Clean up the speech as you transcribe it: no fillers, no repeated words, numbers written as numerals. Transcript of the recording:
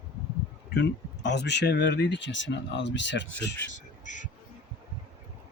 Dün az bir şey verdiydik ya Sinan, az bir sertmiş. Sertmiş. Sertmiş.